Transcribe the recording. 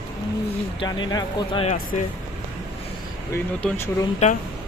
জানি না কোথায় আছে ওই নতুন শোরুমটা।